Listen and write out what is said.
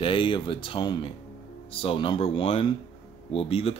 Day of Atonement. So number 1 will be the